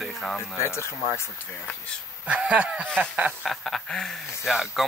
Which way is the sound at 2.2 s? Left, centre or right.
Centre.